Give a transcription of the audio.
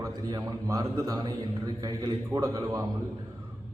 தெரியாமல் மருந்து தானே என்று கைகளை கூட கழுவாமல்.